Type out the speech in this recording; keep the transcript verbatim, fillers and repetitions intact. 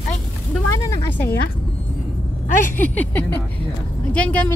Ay, dumaan na ng Asea? Ay, Yun ah, yeah. Diyan kami.